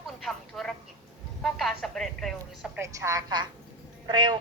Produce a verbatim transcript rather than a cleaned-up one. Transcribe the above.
คุณทำธุรกิจต้องการสำเร็จเร็วหรือสำเร็จช้าคะ เร็ว